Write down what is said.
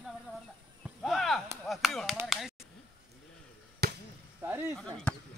Service.